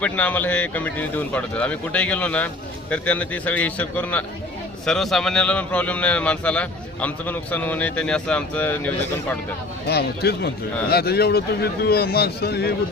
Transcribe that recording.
पण आम्हाला हे कमिटीने देऊन पाठवतात. आम्ही कुठेही गेलो ना तर त्यांना ते सगळे हिशोब करून, सर्वसामान्याला पण प्रॉब्लेम नाही माणसाला, आमचं पण नुकसान होऊ नये, त्यांनी असं आमचं नियोजन करून पाठवतात. हा, मग तेच म्हणतोय. नाही तर एवढं तुम्ही माणसं हे.